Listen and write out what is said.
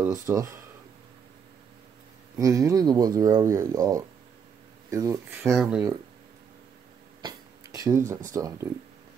Other stuff. Because usually the ones around me are all either family or kids and stuff, dude.